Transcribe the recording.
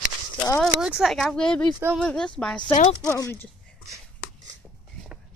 So it looks like I'm going to be filming this myself.